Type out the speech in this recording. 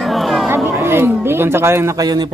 Sabi ko hindi. Kung sakaling naka-uniform.